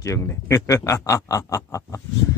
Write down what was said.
呢。